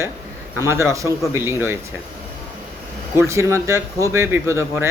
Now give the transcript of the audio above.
আমাদের অসংখ্য বিল্ডিং রয়েছে। খুলশীর মধ্যে খুবই বিপদে পড়ে।